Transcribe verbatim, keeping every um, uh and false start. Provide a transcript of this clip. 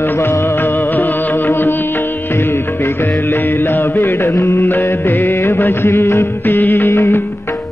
ശില്പികളിൽ അവിടുന്ന് ദേവശില്പി.